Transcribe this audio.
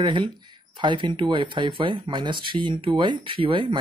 Ahil 5 into y, 5y, minus 3 into y, 3y।